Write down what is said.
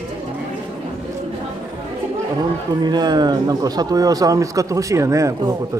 本当にね、なんか里親さん見つかってほしいよね、この子たち。